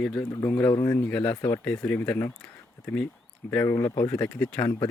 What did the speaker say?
डोंगरावरून निघाला असं वाटतंय सूर्य मित्रांनो. तर तुम्ही बॅकग्राऊंडला पाहू शकता किती छान.